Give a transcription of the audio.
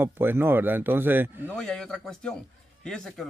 Pues no, ¿verdad? Entonces... No, y hay otra cuestión. Fíjese que